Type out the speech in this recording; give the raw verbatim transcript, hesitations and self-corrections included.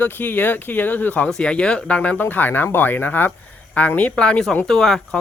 ก็ขี้เยอะขี้เยอะก็คือของเสียเยอะ ดังนั้นต้องถ่ายน้ำบ่อยนะครับ อ่างนี้ปลามี สอง ตัวของ